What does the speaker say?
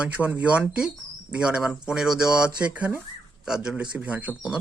সমান V one T, V ওয়ানের মান 15 দেওয়া আছে এখানে, তার জন্য লিখছি ভি ওয়ান সমান 15।